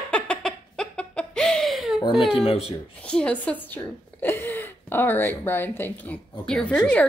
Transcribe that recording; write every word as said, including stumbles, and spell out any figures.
Or Mickey Mouse ears. Yes, that's true. All right, Brian, thank you. You're very Okay, I was just-